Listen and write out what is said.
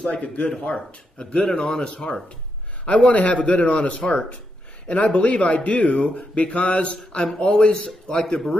Like a good heart, a good and honest heart. I want to have a good and honest heart. And I believe I do because I'm always like the